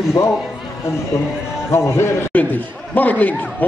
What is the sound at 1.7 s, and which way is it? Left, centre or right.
Speech, left.